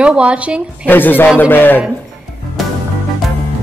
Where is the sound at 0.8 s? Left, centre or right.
Left.